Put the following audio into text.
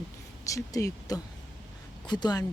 7도, 6도, 9도 안.